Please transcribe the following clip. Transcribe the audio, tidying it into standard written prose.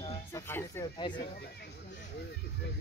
खाने से। ऐसे।